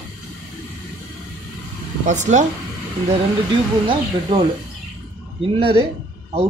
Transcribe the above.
ஃபஸ்ட்டில் இந்த ரெண்டு டியூப்பும் தான் பெட்ரோலு, இன்னரு.